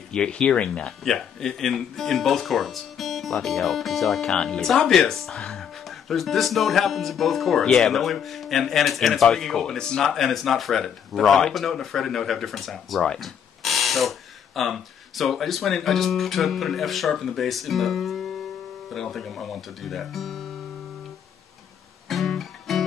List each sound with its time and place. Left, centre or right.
0.1 s speech: centre
1.0 s speech: centre
22.1 s music: centre